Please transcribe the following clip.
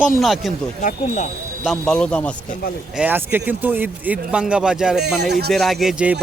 কম না কিন্তু, না কম না, দাম ভালো, দাম আজকে। আজকে কিন্তু ঈদ ভাঙ্গা বাজার, মানে ঈদের আগে যে।